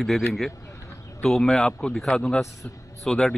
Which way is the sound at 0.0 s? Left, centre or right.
Centre.